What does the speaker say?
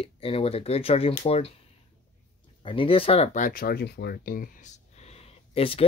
And with a good charging port. I think this had a bad charging port. I think it's good.